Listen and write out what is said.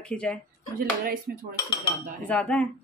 रखी जाए। मुझे लग रहा है इसमें थोड़े से ज़्यादा है। ज़्यादा है।